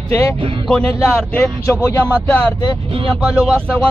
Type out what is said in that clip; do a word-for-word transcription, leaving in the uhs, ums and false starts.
Con el arte yo voy a matarte y ni a palo vas a aguantar.